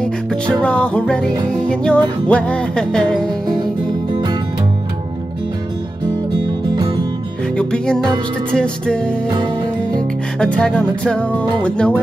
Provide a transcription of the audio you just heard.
But you're already in your way. You'll be another statistic, a tag on the toe with nowhere.